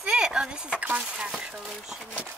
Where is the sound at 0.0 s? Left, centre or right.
Centre.